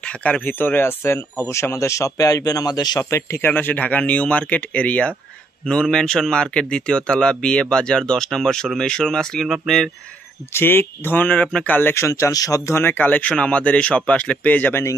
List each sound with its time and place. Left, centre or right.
0.0 s speech: centre; by 3.0 s left
3.0 s speech: left; by 9.8 s centre
10.5 s speech: left
11.9 s speech: left
12.7 s speech: left